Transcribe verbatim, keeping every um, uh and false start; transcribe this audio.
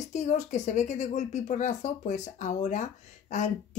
Testigos que se ve que de golpe y porrazo, pues ahora han